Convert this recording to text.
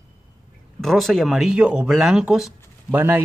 Rosa y amarillo o blancos van a